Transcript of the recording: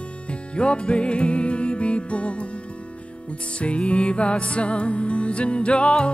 That your baby boy would save our sons and daughters.